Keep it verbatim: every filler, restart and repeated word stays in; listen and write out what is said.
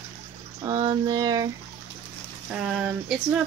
on there. Um, it's not